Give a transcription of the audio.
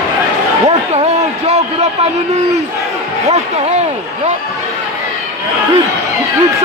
Work the hands, Joe. Get up on your knees. Work the hands. Yep. Keep.